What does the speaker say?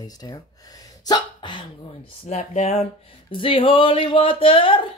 Tarot. So I'm going to slap down the holy water.